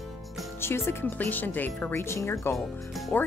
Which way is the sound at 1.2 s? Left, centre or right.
Left.